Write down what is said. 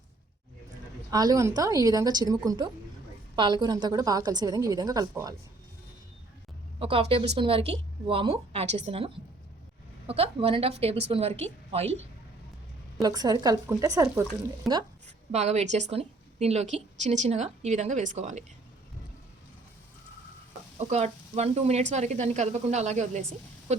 ఆలు అంతా ఈ విధంగా చిదుముకుంటూ పాలకూర అంతా కూడా బాగా కలిసే విధంగా ఈ విధంగా కలుపుకోవాలి. ఒక half table spoon వరకు వాము యాడ్ చేస్తున్నాను. ఒక 1.5 టేబుల్ స్పూన్ వరకు ఆయిల్ ఒకసారి కలుపుకుంటే సరిపోతుంది. ఇంకా బాగా వేడి చేసుకొని దీనిలోకి చిన్న చిన్నగా ఈ విధంగా వేసుకోవాలి. ఒక 1-2 మినిట్స్ వరకు దాన్ని కదపకుండా అలాగే వదిలేసి.